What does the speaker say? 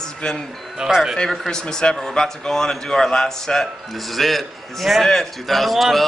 This has been probably our favorite Christmas ever. We're about to go on and do our last set. This is it. This is it. 2012.